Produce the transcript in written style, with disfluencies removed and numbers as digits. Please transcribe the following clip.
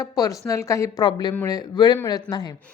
Personal काही प्रॉब्लेममुळे वेळ मिळत नाही.